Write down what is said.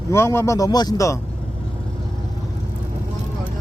용왕만만 너무하신다.